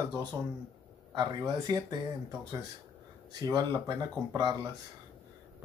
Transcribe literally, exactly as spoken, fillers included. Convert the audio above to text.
Las dos son arriba de siete, entonces sí vale la pena comprarlas.